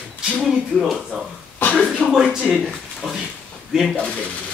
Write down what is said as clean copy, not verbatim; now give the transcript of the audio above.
기분이 더러웠어. 그래서 경고했지. 어디 BMW.